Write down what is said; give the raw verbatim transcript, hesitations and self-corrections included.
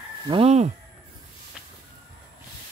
Mm.